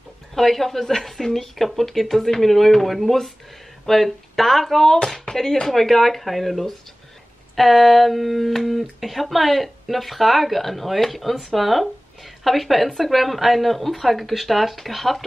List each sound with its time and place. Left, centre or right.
0.3 s speech: centre
5.7 s speech: centre